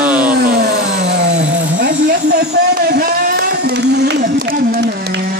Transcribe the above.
ขอเสียงปรบมือหน่อยครับปรบมือให้กับพี่ตั้มนั่นเอง